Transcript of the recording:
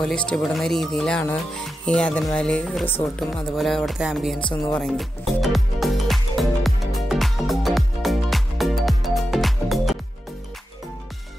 ഇഷ്ടപ്പെടുന്ന രീതിയിലാണ് ഈ ആദൻ വാലി റിസോർട്ടും അതുപോലെ അവിടുത്തെ ആംബിയൻസും എന്ന് പറയുന്നത്.